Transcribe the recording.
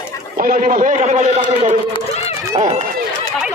Final team আছে, গ্রামের বাইরে। হ্যাঁ।